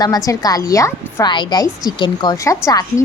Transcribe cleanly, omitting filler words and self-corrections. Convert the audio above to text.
মাছের কালিয়া, fried rice, chicken কষা, চাটনি।